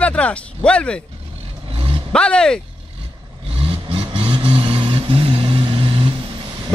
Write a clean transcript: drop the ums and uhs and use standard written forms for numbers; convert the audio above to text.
Atrás, vuelve. Vale.